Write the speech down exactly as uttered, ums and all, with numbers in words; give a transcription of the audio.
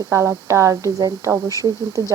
কালারটা আর ডিজাইনটা অবশ্যই কিন্তু।